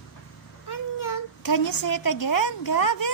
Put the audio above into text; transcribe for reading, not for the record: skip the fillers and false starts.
Onion. Can you say it again, Gavin?